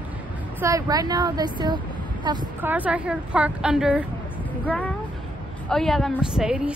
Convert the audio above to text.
So like right now they still have cars right here to park underground. Oh yeah, that Mercedes.